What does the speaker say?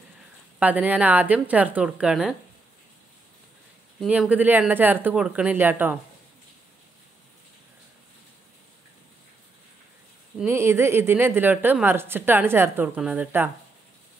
അപ്പം അതിന് ഞാൻ ആദ്യം ചേർത്ത് കൊടുക്കുകയാണ്. ഇനി നമുക്കിതിൽ എണ്ണ ചേർത്ത് കൊടുക്കണില്ല കേട്ടോ. ഇനി ഇതിനെ ഇതിലോട്ട് മറിച്ചിട്ടാണ് ചേർത്ത് കൊടുക്കുന്നത് കേട്ടോ.